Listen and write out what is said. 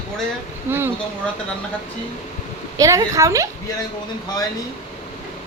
করে প্রথম ওর হাতে রান্না খাচ্ছি। এর আগে খাওনি? বিয়ের আগে কোনোদিন খাওয়াইনি।